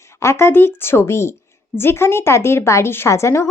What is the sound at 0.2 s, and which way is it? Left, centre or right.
A woman's voice, left.